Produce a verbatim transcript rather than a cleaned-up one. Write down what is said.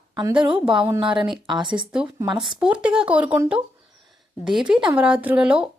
అందరూ బాగున్నారని ఆశిస్తూ, మనస్ఫూర్తిగా కోరుకుంటూ, దేవీ నవరాత్రులలో.